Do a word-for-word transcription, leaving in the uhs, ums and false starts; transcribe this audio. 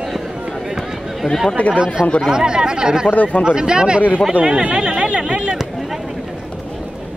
Report ଟିକେ ଦେବୁ phone କରିକି, ରିପୋର୍ଟ ଦେବୁ ଫୋନ୍ କରିକି, ଫୋନ୍ କରିକି ରିପୋର୍ଟ ଦେବୁ।